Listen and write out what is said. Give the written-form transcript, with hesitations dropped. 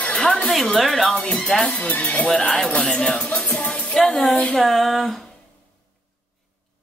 How do they learn all these dance moves is what I want to know. Da, da, da.